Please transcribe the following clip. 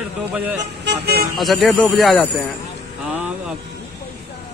2 बजे आते हैं। अच्छा, 1:30-2 बजे आ जाते हैं। हाँ। अब।